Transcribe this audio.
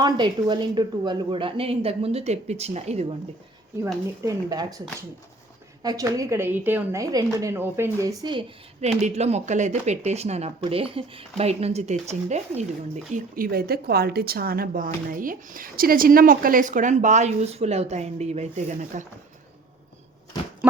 బాగుంటాయి 12 x 12 కూడా. నేను ఇంతకుముందు తెప్పించిన. ఇదిగోండి, ఇవన్నీ 10 బ్యాగ్స్ వచ్చినాయి. యాక్చువల్గా ఇక్కడ 8 ఉన్నాయి. రెండు నేను ఓపెన్ చేసి రెండిట్లో మొక్కలు అయితే పెట్టేసినాను అప్పుడే, బయట నుంచి తెచ్చిండే. ఇదిగోండి, ఇవైతే క్వాలిటీ చాలా బాగున్నాయి. చిన్న చిన్న మొక్కలు వేసుకోవడానికి బాగా యూస్ఫుల్ అవుతాయండి ఇవైతే గనక.